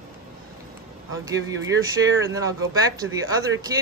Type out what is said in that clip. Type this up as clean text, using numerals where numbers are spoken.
I'll give you your share, and then I'll go back to the other kid.